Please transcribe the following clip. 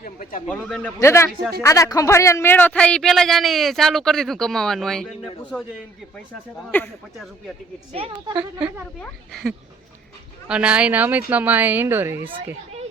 જતા આ તા ખંભાળિયાનો મેળો થાય ઈ પેલા જ આને ચાલુ કરી દીધું કમાવાનું અહીં. પૂછો છે એમ કે પૈસા છે તમારી પાસે? 50 રૂપિયા ટિકિટ છે. અને આઈના અમિત મામા ઇન્ડોર હિસકે.